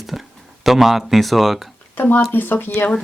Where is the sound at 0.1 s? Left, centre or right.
Centre.